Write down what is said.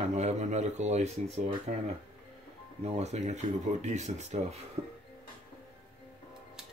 I have my medical license, so I kind of know a thing or two about decent stuff.